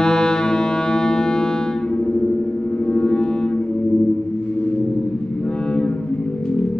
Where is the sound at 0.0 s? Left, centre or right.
Centre.